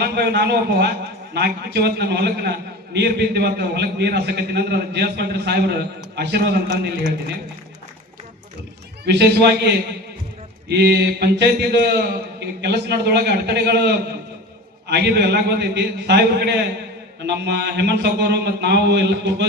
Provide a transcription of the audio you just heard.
ಫಲಾನುಭವಿ ನಾನು ಒಬ್ಬವ. 4 ಇಂಚ್ ಇವತ್ತು ನನ್ನ ಹೊಲಕ್ಕನ ನೀರ್ ಬಿದ್ದು ಇವತ್ತು ಹೊಲಕ್ಕೆ ನೀರ್ ಹಾಸಕತ್ತೀನಿ ಅಂದ್ರೆ ಅದು ಜೆ.ಎಸ್. ಪಾಟೀಲ್ ಸಾಹೇಬ್ರ ಆಶೀರ್ವಾದ ಅಂತಂದು ಇಲ್ಲಿ ಹೇಳ್ತೀನಿ. ವಿಶೇಷವಾಗಿ ಈ ಪಂಚಾಯತಿದು ಕೆಲಸ ನಡೆದೊಳಗೆ ಅಡೆತಡೆಗಳು ಆಗಿದ್ವು, ಎಲ್ಲ ಗೊತ್ತೈತಿ. ಸಾಹೇಬ್ರ ಕಡೆ ನಮ್ಮ ಹೇಮಂತ್ ಸಾಕೋರು ಮತ್ತು ನಾವು ಎಲ್ಲ.